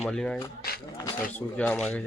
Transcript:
મળીને આવી. સર શું કહેવા માગે છે?